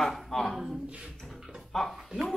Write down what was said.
啊。好，如果。